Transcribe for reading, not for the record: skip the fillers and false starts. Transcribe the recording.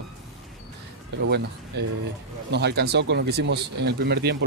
Pero bueno, nos alcanzó con lo que hicimos en el primer tiempo.